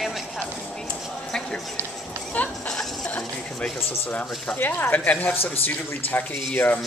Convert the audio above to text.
Ceramic cup, maybe. Thank you. Maybe you can make us a ceramic cup. Yeah. And have some suitably tacky.